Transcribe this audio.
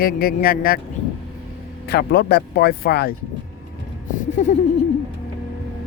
งึกงักงัก ขับรถแบบปล่อยไฟ